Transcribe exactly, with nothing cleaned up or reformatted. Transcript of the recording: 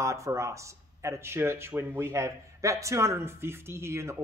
For us at a church when we have about two hundred fifty here in the